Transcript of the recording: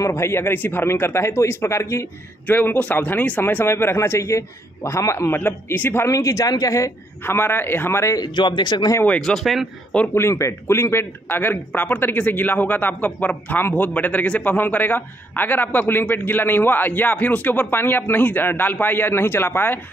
भाई अगर इसी फार्मिंग करता है तो इस प्रकार की जो है उनको सावधानी समय समय पर रखना चाहिए। हम मतलब इसी फार्मिंग की जान क्या है, हमारे जो आप देख सकते हैं वो एग्जॉस्ट फैन और cooling pad. Cooling pad अगर प्रॉपर तरीके से गीला होगा तो आपका फार्म बहुत बड़े तरीके से परफॉर्म करेगा। अगर आपका कूलिंग पैड गीला नहीं हुआ या फिर उसके ऊपर पानी आप नहीं डाल पाए या नहीं चला पाए।